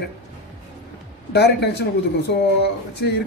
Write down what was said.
Direct connection கொடுத்துருக்கோம். So வச்சு.